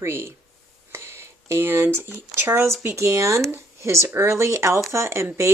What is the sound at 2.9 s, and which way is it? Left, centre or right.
Speech, right.